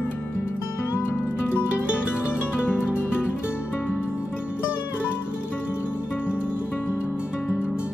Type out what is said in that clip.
(no speech)